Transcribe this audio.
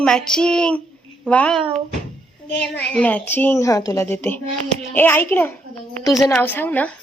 Matching, wow, matching. हा, तुला देते. ए, ऐक ना, तुझं नाव सांग ना.